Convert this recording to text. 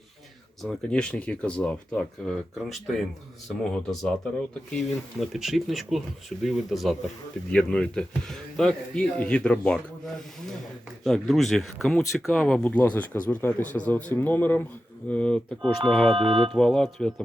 За наконечники казав. Так, кронштейн самого дозатора, отакий він на підшипничку. Сюди ви дозатор під'єднуєте. Так, і гідробак. Так, друзі, кому цікаво, будь ласка, звертайтеся за цим номером. Також нагадую, Литва, Латвія. Там.